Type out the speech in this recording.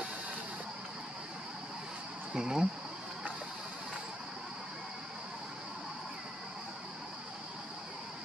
No.